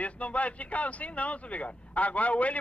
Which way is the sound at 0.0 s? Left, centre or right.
Left.